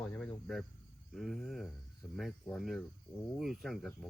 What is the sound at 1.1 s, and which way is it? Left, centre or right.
Speech, centre.